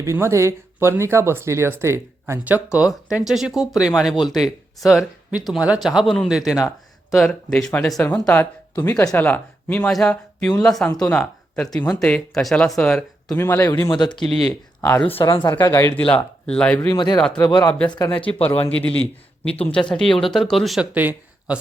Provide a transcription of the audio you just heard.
केबिनमध्ये पर्णिका बसलेली असते आणि चक्क त्यांच्याशी खूप प्रेमाने बोलते, सर, मी तुम्हाला चहा बनवून देते ना. तर देशपांडे सर म्हणतात, तुम्ही कशाला, मी माझ्या पिऊनला सांगतो ना. तर ती म्हणते, कशाला सर, तुम्ही मला एवढी मदत केली आहे, आरुष सरांसारखा गाईड दिला, लायब्ररीमध्ये रात्रभर अभ्यास करण्याची परवानगी दिली, मी तुमच्यासाठी एवढं तर करू शकते. असं.